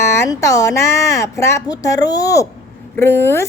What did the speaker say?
านต่อหน้าพระพุทธรูป หรือ